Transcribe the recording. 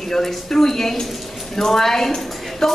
Si lo destruyen, no hay.